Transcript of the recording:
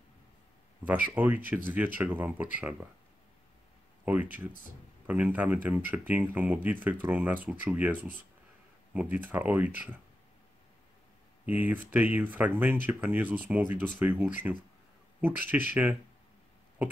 Wasz Ojciec wie, czego wam potrzeba. Ojciec. Pamiętamy tę przepiękną modlitwę, którą nas uczył Jezus. Modlitwa Ojcze. I w tej fragmencie Pan Jezus mówi do swoich uczniów: uczcie się od